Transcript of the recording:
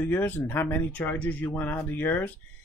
Yours and how many charges you want out of yours.